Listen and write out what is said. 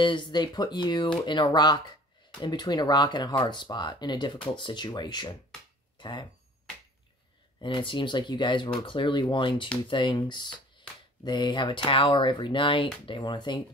Is they put you in a rock, in between a rock and a hard spot, in a difficult situation. Okay. And it seems like you guys were clearly wanting two things. They have a tower every night. They want to think.